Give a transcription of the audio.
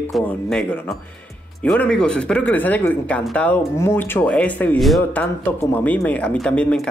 Con negro, ¿no? Y bueno, amigos, espero que les haya encantado mucho este video, tanto como a mí también me encantó.